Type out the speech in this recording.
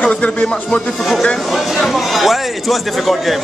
It was going to be a much more difficult game? Well, it was a difficult game.